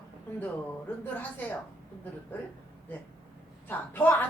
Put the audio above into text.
흔들흔들 하세요. 흔들흔들. 네. 자, 더 안.